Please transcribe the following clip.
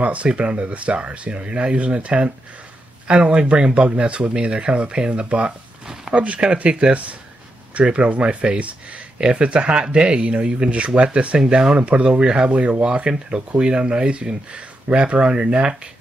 Out sleeping under the stars. You know, you're not using a tent. I don't like bringing bug nets with me. They're kind of a pain in the butt. I'll just kind of take this, drape it over my face. If it's a hot day, you know, you can just wet this thing down and put it over your head while you're walking. It'll cool you down nice. You can wrap it around your neck.